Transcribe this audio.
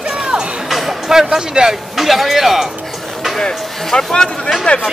팔 다시인데 무리 안 하게 해라. 그래. 발 빠져도 된다 임마.